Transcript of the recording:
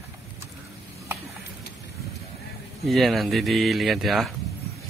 Iya, nanti dilihat ya.